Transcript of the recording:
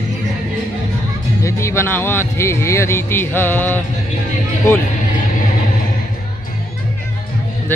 एती बनावत हे अदिति ह फूल।